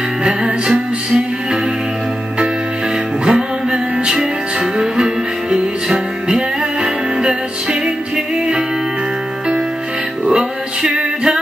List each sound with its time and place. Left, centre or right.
0.2 s music: centre
3.3 s music: right
10.2 s male singing: right